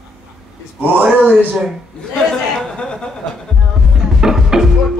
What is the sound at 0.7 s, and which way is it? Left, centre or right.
Speech, right.